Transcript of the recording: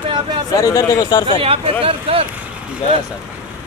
Sir इधर देखो sir, sir यहाँ पे सर, सर गया सर।